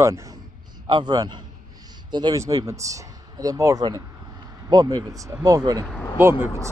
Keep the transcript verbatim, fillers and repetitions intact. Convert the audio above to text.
Run and run. Then there is movements, and then more running, more movements, and more running, more movements.